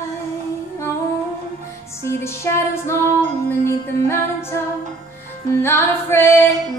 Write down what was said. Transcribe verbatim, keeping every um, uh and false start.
Own. See the shadows long beneath the mountaintop. I'm not afraid.